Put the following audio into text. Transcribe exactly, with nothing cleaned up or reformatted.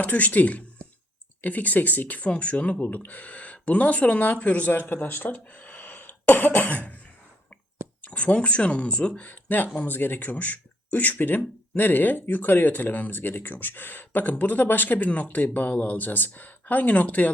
Artı üç değil. Fx eksi iki fonksiyonunu bulduk. Bundan sonra ne yapıyoruz arkadaşlar? Fonksiyonumuzu ne yapmamız gerekiyormuş? üç birim nereye? Yukarıya ötelememiz gerekiyormuş. Bakın, burada da başka bir noktayı bağlı alacağız. Hangi noktayı?